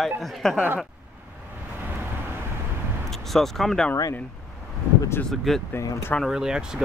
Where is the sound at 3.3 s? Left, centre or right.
Centre.